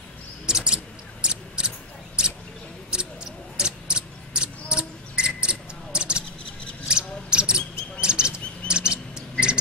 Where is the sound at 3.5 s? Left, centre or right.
Centre.